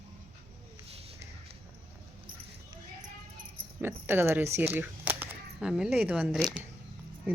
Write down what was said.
ಮೆತ್ತಗದ ರೀ ಸೀರೆ. ಆಮೇಲೆ ಇದು ಒಂದು ರೀ.